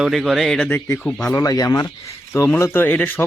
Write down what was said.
করে, এটা দেখতে খুব ভালো লাগে আমার। তো মূলত এটা সব।